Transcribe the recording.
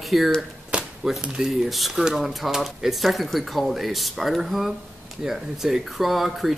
Here with the skirt on top. It's technically called a SpiderHub. Yeah, it's a craw